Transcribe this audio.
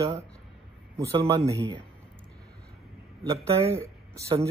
मुसलमान नहीं है। लगता है संजय।